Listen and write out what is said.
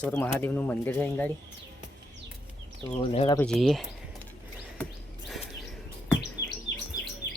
મહાદેવનું મંદિર છે અહીં ગાડી. તો લેડ આપણે જઈએ.